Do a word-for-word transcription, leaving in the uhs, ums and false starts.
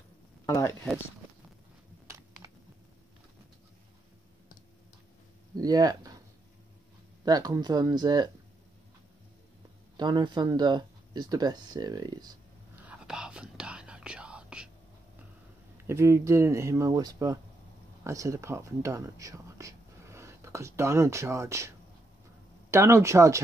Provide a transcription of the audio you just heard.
I like heads. Yep. That confirms it. Dino Thunder is the best series. Apart from Dino Charge. If you didn't hear my whisper, I said apart from Dino Charge. Because Dino Charge. Dino Charge.